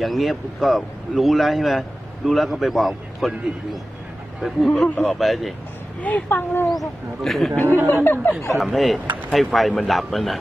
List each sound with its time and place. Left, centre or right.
0.0 s speech: centre
4.8 s speech: left
5.2 s speech: centre
5.9 s speech: left
6.2 s speech: left
7.2 s speech: centre
7.6 s speech: right
7.9 s speech: left
8.3 s speech: centre